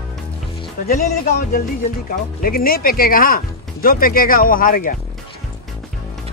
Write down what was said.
तो जल्दी जल्दी खाओ, जल्दी जल्दी खाओ, लेकिन नहीं फेंकेगा। हाँ, जो फेंकेगा वो हार गया।